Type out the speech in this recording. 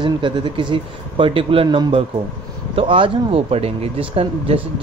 करते थे किसी पर्टिकुलर नंबर को। तो आज हम वो पढ़ेंगे जिसका जैसे।